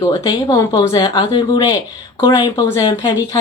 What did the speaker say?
ကိုအသည်းပုံပုံစံအားသွင်းဘူးနဲ့ကိုယ်တိုင်ပုံစံဖန်တီးခိုင်း။